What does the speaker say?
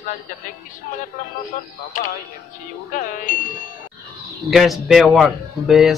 Lanjut, thank you semuanya telah menonton. Bye bye and see you guys. Guys, backward.